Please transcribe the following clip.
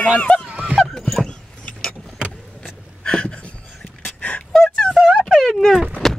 Once. What just happened?